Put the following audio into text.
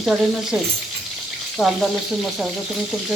तुमच्याकडे नसेल कांदा लसूण मसाला तर तुम्ही तुमच्या.